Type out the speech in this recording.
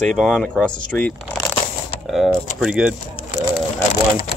Save On across the street. Pretty good. Had one.